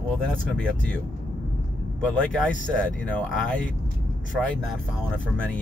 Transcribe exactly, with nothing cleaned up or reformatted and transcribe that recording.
Well, then it's gonna be up to you. But like I said, you know, I tried not following it for many